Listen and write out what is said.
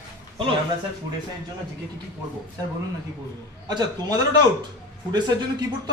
বলো। আমরা sir food এসআইয়ের জন্য জিকে কি কি পড়বো? স্যার বলুন না কি পড়বো। আচ্ছা, তোমাদেরও doubt food SI জন্য কি পড়তে?